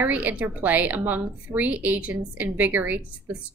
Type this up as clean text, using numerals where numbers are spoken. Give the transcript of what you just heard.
Interplay among three agents invigorates the.